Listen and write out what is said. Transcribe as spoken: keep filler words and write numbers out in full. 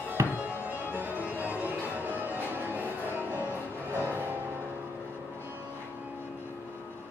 (no speech)